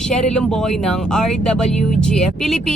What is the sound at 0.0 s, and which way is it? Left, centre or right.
Speech, centre.